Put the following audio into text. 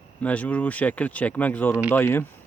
Mecbur bu şekil çekmek zorundayım.